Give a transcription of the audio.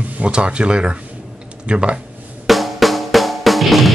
We'll talk to you later. Goodbye.